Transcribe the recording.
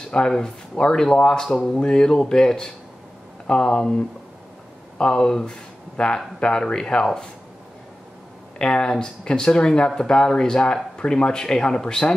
I've already lost a little bit of that battery health. And considering that the battery is at pretty much 100%,